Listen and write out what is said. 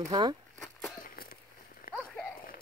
Huh? Okay.